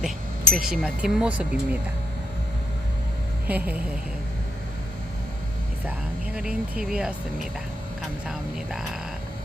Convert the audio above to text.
네, 맥시마 뒷모습입니다. 헤헤헤헤. 이상 해그린TV였습니다. 감사합니다.